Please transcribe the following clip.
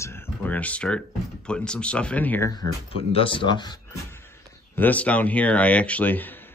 We're gonna start putting some stuff in here, or putting the stuff. This down here, I actually